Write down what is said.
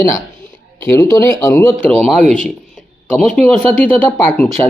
ખેડૂતોને અનુરોધ કરવામાં આવ્યો છે. કમોસમી વરસાદથી થતા પાક નુકસાન.